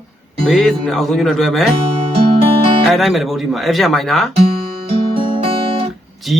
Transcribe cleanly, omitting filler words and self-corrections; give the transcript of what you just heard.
bass နဲ့အောက်ဆုံးကြိုးနဲ့တွဲမယ်အဲတိုင်းပဲတပုဒ်ဒီမှာ F sharp minor G။